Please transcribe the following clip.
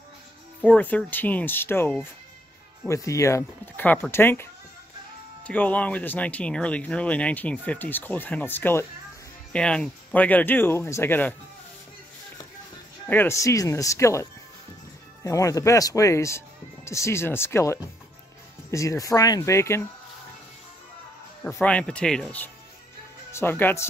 413 stove with the copper tank to go along with this early 1950s cold handle skillet. And what I got to do is I gotta season this skillet. And one of the best ways to season a skillet is either frying bacon or frying potatoes. So I've got